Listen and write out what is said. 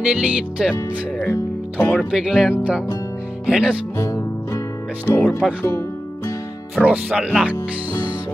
I litet torp i glänta, hennes mor med stor passion frossa lax.